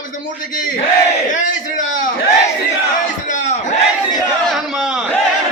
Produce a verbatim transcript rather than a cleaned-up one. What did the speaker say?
మూర్తికి Jai Sriram, Jai Sriram, Jai Sriram, Jai Hanuman.